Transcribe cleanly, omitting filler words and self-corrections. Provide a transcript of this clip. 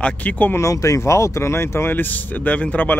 Aqui, como não tem Valtra, né? Então eles devem trabalhar